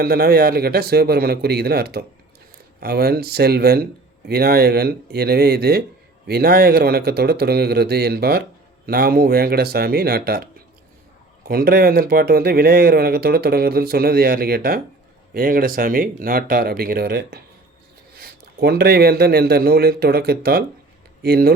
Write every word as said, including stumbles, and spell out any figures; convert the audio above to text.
வேந்தனாவே யாருன்னு கேட்டால் சிவபெருமானை குறிக்குதுன்னு அர்த்தம். அவன் செல்வன், விநாயகன். எனவே இது விநாயகர் வணக்கத்தோடு தொடங்குகிறது என்பார் நாமு வேங்கடசாமி நாட்டார். கொன்றைவேந்தன் பாட்டு வந்து விநாயகர் வணக்கத்தோடு தொடங்குறதுன்னு சொன்னது யாருன்னு கேட்டால் வேங்கடசாமி நாட்டார் அப்படிங்கிறவர். கொன்றைவேந்தன் என்ற நூலின் தொடக்கத்தால் இந்நூல்.